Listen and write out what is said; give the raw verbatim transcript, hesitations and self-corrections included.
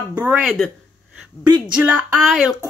Bread, big jilla oil.